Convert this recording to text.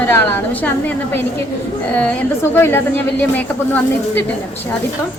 ഒരാളാണ്. പക്ഷെ അന്ന് ചെന്നപ്പോൾ എനിക്ക് എന്താ സുഖമില്ലാത്ത ഞാൻ വലിയ മേക്കപ്പ് ഒന്നും അന്ന് ഇട്ടിട്ടില്ല. പക്ഷെ അതിപ്പം